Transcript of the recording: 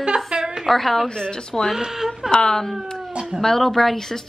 Our house just won. My little bratty sister.